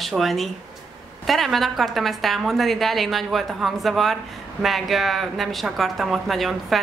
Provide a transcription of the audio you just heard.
Teremben akartam ezt elmondani, de elég nagy volt a hangzavar, meg nem is akartam ott nagyon.